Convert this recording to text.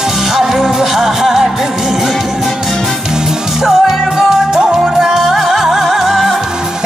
하루하루 돌고 돌아.